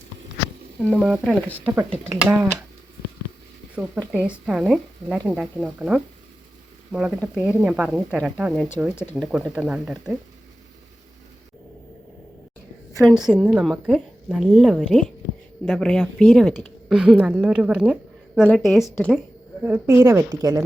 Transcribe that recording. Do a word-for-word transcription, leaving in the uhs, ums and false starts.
ഒന്ന് മാത്രം എനിക്ക് ഇഷ്ടപ്പെട്ടിട്ടില്ല. സൂപ്പർ ടേസ്റ്റാണ്, എല്ലാവരും ഉണ്ടാക്കി നോക്കണം. മുളകിന്റെ പേര് ഞാൻ പറഞ്ഞു തരാം കേട്ടോ, ഞാൻ ചോദിച്ചിട്ടുണ്ട് കൊണ്ടുതന്ന ആളുടെ അടുത്ത്. ഫ്രണ്ട്സ്, ഇന്ന് നമുക്ക് നല്ല ഒരു എന്താ പറയുക പീര വറ്റിക്കാം. നല്ലൊരു പറഞ്ഞ് നല്ല ടേസ്റ്റിൽ പീര വറ്റിക്കല്ലേ.